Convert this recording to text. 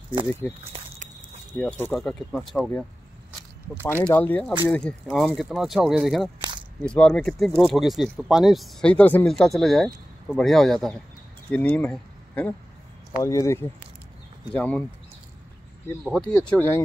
ये देखिए ये अशोका का कितना अच्छा हो गया, तो पानी डाल दिया। अब ये देखिए आम कितना अच्छा हो गया, देखिए ना इस बार में कितनी ग्रोथ होगी इसकी। तो पानी सही तरह से मिलता चला जाए तो बढ़िया हो जाता है। ये नीम है, है ना। और ये देखिए जामुन, ये बहुत ही अच्छे हो जाएंगे।